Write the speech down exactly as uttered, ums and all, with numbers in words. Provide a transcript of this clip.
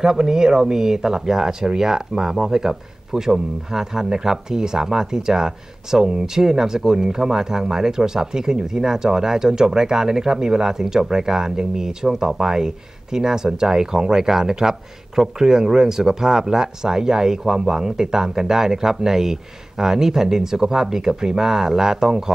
ครับวันนี้เรามีตลับยาอัจฉริยะมามอบให้กับผู้ชม ห้า ท่านนะครับ ที่สามารถที่จะส่งชื่อนามสกุลเข้ามาทางหมายเลขโทรศัพท์ที่ขึ้นอยู่ที่หน้าจอได้จนจบรายการเลยนะครับ มีเวลาถึงจบรายการยังมีช่วงต่อไปที่น่าสนใจของรายการนะครับ ครบเครื่องเรื่องสุขภาพและสายใยความหวังติดตามกันได้นะครับ ในอ่านี่แผ่นดินสุขภาพดีกับพรีมาและต้องขอ